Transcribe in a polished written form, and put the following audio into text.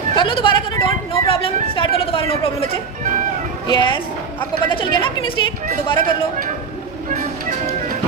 कर लो दोबारा करो, don't, no problem, start करो दोबारा, नो प्रॉब्लम बच्चे। यस, आपको पता चल गया ना आपकी मिस्टेक, तो दोबारा कर लो।